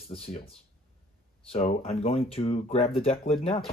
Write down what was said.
The seals. So I'm going to grab the Decklid now.